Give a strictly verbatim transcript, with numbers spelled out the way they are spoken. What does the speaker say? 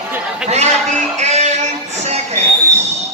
forty-eight seconds.